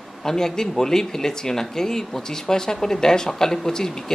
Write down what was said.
আমি একদিন বলেই ফেলেছি ওনাকে, এই 25 পয়সা করে দেয়, সকালে 25 বিকেলে।